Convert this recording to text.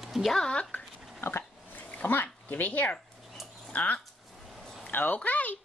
Yuck. Okay, come on, give it here. Okay.